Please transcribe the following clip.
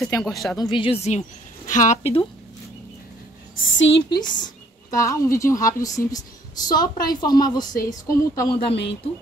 Vocês tenham gostado. Um videozinho rápido, simples, tá? Um vidinho rápido, simples, só pra informar vocês como tá o andamento.